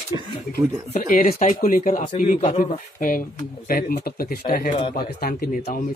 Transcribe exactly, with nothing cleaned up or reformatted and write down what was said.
Sir, air strike को लेकर आपकी भी काफी मतलब प्रतिष्ठा है पाकिस्तान के नेताओं में।